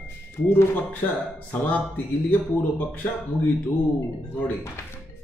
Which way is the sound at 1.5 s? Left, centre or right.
Left.